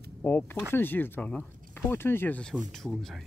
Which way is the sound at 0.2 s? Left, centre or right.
Left.